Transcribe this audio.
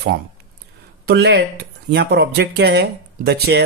Form. तो late, यहां पर ऑब्जेक्ट क्या है? The chair.